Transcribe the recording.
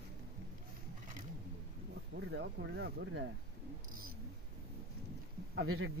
O kurde, o kurde, o kurde. A wiesz jak